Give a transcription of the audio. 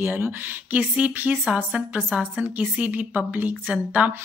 रही हूँ, किसी भी शासन प्रशासन, किसी भी पब्लिक जनता।